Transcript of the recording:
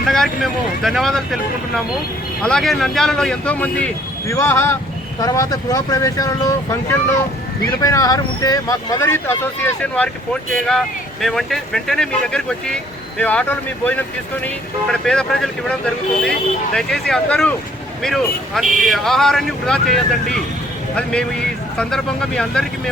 అన్నగారికి మేము ధన్యవాదాలు తెలుపుకుంటున్నాము. అలాగే నంద్యాలలో ఎంతోమంది వివాహ తర్వాత గృహ ప్రవేశాలలో, ఫంక్షన్లో మిగిలిపోయిన ఆహారం ఉంటే మాకు mother youth association వారికి ఫోన్ చేయగా మేమంటే వెంటనే మీ దగ్గరికి వచ్చి మేము ఆటోలు మీ భోజనం తీసుకొని ఇక్కడ పేద ప్రజలకు ఇవ్వడం జరుగుతుంది. దయచేసి అందరూ మీరు ఆహారాన్ని వృధా చేయొద్దండి. అది మేము ఈ సందర్భంగా మీ అందరికీ మేము.